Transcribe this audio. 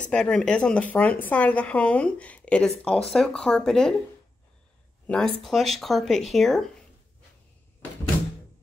This bedroom is on the front side of the home. It is also carpeted. Nice plush carpet here.